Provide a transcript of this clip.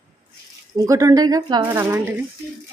ఇంకోటి ఉండేదిగా ఫ్లవర్ అలాంటిది.